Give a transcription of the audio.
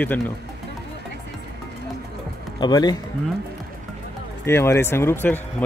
तन्नू अब अली, ये हमारे संगरूप सर।